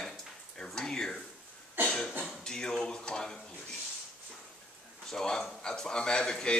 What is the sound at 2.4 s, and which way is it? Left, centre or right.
Speech, centre.